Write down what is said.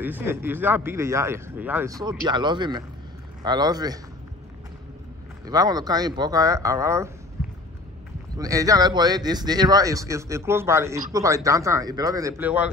You see how big the yard is. The yard is so big. I love it, man. I love it. If I want to come in Boakai, I rather. And yeah, boy, the area is close by downtown. It's better than they play well.